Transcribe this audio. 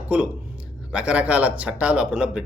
హక్కులు, రకరకాల చట్టాలు అప్పుడున్న.